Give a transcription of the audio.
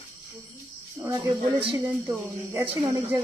ওনাকে বলেছিলেন, তো উনি গেছেন অনেক জায়গায়।